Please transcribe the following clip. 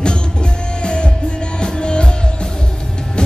No breath without love.